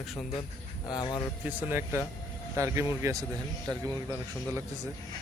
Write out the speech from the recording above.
সুন্দর। আর আমার পিছনে একটা টার্কি মুরগি আছে, দেখেন টার্কি মুরগিটা অনেক সুন্দর লাগতেছে।